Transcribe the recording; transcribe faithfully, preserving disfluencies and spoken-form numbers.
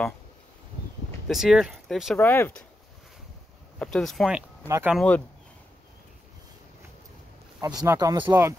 This year, they've survived up to this point. Knock on wood. I'll just knock on this log.